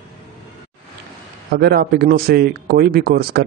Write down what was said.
अगर आप इग्नू से कोई भी कोर्स कर।